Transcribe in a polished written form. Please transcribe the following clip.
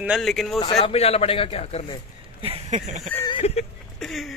नल, लेकिन वो शायद में जाना पड़ेगा क्या करने।